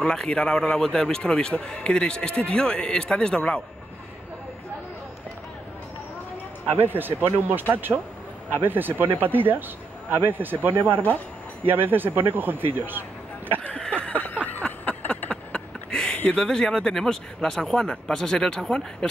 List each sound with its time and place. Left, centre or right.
0.0 s speech: centre
6.7 s a man's voice: right
11.0 s speech: left
11.6 s a man's voice: right
13.7 s a sound: left
15.9 s a sound: centre
16.3 s speech: centre